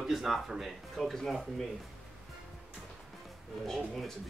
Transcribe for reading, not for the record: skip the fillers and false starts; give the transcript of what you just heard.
Coke is not for me. Coke is not for me. Unless you want it to be.